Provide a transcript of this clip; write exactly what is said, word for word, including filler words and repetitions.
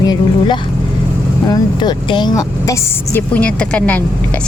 Punya dululah untuk tengok test dia punya tekanan dekat.